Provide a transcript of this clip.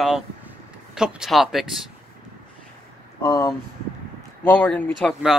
A couple topics. One we're going to be talking about.